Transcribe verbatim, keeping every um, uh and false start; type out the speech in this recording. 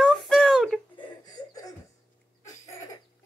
No food.